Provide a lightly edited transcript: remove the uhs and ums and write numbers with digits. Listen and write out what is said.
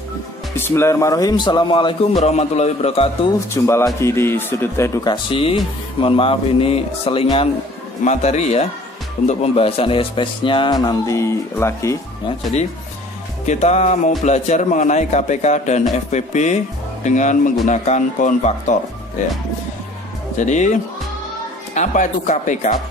Bismillahirrahmanirrahim. Assalamualaikum warahmatullahi wabarakatuh. Jumpa lagi di Sudut Edukasi. Mohon maaf ini selingan materi ya. Untuk pembahasan ESPS-nya nanti lagi ya. Jadi kita mau belajar mengenai KPK dan FPB dengan menggunakan pohon faktor ya. Jadi apa itu KPK?